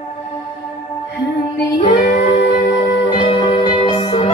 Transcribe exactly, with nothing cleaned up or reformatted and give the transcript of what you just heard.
And yes.